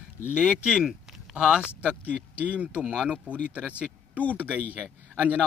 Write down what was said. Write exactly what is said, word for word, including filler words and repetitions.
लेकिन आज तक की टीम तो मानो पूरी तरह से टूट गई है। अंजना।